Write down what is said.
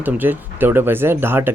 तुमचे तेवढे पैसे 10%